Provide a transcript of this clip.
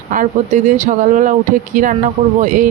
আর প্রত্যেকদিন সকালবেলা উঠে কি রান্না করব এই।